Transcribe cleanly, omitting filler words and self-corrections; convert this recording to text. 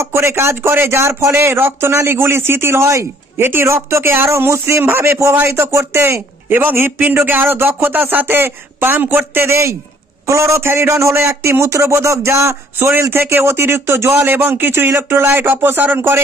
করে কাজ করে, যার ফলে রক্তনালীগুলি শিথিল হয়। এটি রক্তকে আরো মসৃণভাবে প্রবাহিত করতে এবং হৃৎপিণ্ডকে আরো দক্ষতার সাথে পাম্প করতে দেয়। ক্লোরোথ্যালিডন হলো একটি মূত্রবোধক যা শরীর থেকে অতিরিক্ত জল এবং কিছু ইলেকট্রোলাইট অপসারণ করে।